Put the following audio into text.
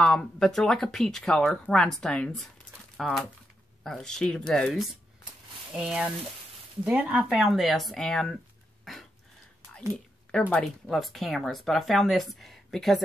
But they're like a peach color, rhinestones, a sheet of those. And then I found this, and everybody loves cameras, but I found this because